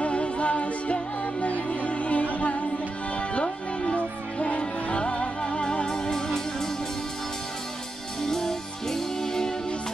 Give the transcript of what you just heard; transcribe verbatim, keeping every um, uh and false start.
Our family and loneliness can't hide. You must give.